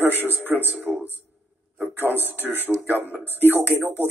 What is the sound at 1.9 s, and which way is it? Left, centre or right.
A man's voice, right.